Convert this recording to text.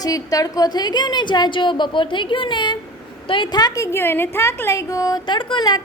પછી તડકો થઈ ગયો ને જાજો, બપોર થઈ ગયું ને, તો એ થાકી ગયો, એને થાક લાગ્યો, તડકો લાગ.